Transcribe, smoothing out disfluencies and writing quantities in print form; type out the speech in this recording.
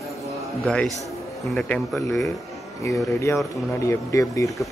Guys, இந்த temple இது ready ஆகிறதுக்கு முன்னாடி எப்படி எப்படி இருக்குது.